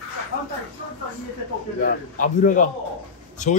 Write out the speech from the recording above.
うわ、油が。醤